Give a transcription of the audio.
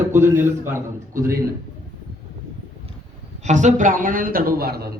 ಕುದುರೆ ನಿಲ್ಲಿಸಬಾರ್ದಂತ, ಕುದುರೆನ ಹೊಸ ಬ್ರಾಹ್ಮಣನ ತಡಬಾರ್ದಂತ.